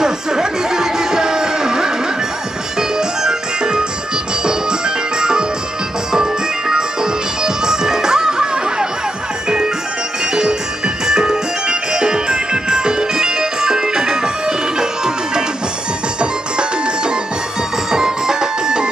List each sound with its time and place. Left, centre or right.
0.0 s music: right
11.1 s music: right